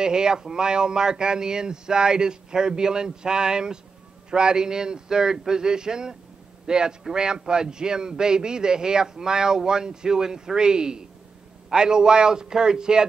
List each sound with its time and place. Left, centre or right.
0.0 s a man's voice: right